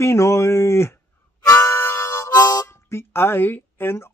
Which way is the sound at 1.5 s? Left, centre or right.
Left.